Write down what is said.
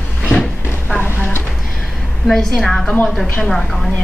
係啦，咪先啊！咁我對 camera 講嘢。